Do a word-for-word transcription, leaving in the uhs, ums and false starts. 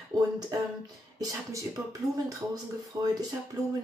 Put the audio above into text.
Und ähm, ich habe mich über Blumen draußen gefreut. Ich habe Blumen